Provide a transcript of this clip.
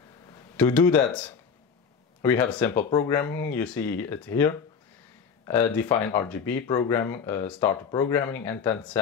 To do that, we have simple programming. You see it here. Define RGB program, start the programming, and then